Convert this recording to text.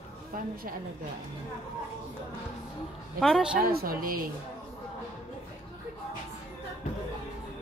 Paano siya alagaan? Para siyang- Soleil.